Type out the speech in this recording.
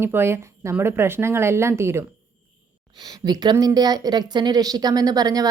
പോയ നമ്മുടെ പ്രശ്നങ്ങളെല്ലാം തീരും. വിക്രം നിന്റെ അച്ഛനെ രക്ഷിക്കാമെന്ന് പറഞ്ഞ.